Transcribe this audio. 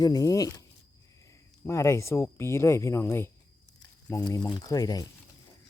อยู่นี้ มาได้สู่ปีเลยพี่น้องเอ้ย มองนี่มองเคยได้